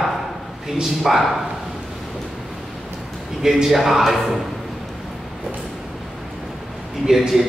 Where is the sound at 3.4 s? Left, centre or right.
Centre.